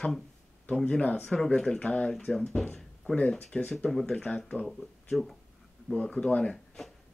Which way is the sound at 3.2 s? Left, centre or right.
Left.